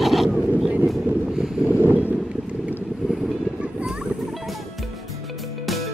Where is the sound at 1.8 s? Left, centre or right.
Right.